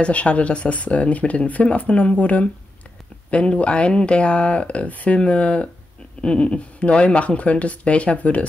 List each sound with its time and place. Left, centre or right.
0.0 s speech: left